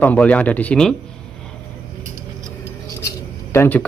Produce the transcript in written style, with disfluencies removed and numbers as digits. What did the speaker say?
Tombol yang ada di sini. Dan juga